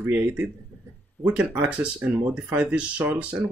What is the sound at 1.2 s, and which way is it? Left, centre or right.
Speech, right.